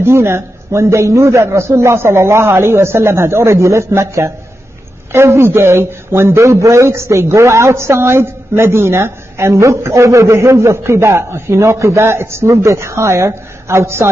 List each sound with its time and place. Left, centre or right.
0.0 s a man's voice: right
6.4 s a man's voice: right